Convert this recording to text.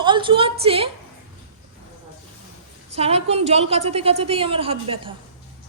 জল চুয়াচ্ছে, সারাক্ষণ জল কাচাতে কাচাতেই আমার হাত ব্যথা।